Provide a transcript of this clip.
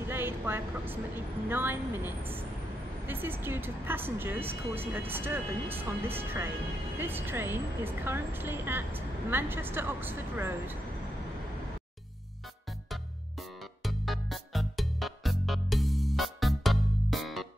Delayed by approximately 9 minutes. This is due to passengers causing a disturbance on this train. This train is currently at Manchester Oxford Road.